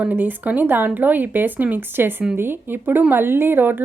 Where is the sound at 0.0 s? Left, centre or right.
Right.